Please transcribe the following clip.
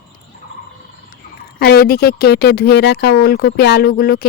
আর এদিকে কেটে ধুয়ে রাখা ওলকপি আলুগুলোকে